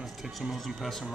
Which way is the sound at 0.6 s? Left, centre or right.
Centre.